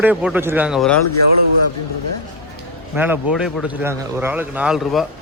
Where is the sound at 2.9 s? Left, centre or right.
Centre.